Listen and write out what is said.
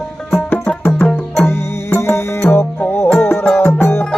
কি অপরাধ।